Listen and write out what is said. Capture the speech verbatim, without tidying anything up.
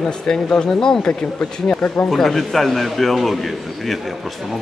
Они должны новым каким-то подчиняться, как вам кажется? Фундаментальная биология. Нет, я просто могу.